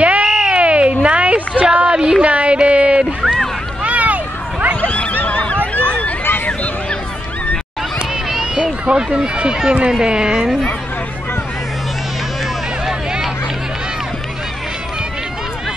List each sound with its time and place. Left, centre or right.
0.0 s a sound: right
4.8 s neigh: left
8.3 s run: centre
9.8 s speech: centre
12.8 s hubbub: centre